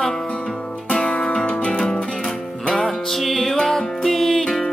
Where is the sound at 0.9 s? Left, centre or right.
Left.